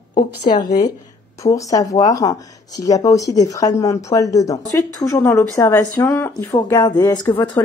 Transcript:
Observer pour savoir s'il n'y a pas aussi des fragments de poils dedans. Ensuite, toujours dans l'observation, il faut regarder est-ce que votre